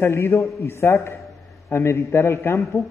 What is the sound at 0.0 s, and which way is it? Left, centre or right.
A man's voice, left.